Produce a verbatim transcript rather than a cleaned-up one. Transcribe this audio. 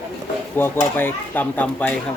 ครัวครัวไปตำตำไปครับ